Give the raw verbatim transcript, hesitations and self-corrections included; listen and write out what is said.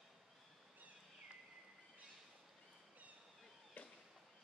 (no speech)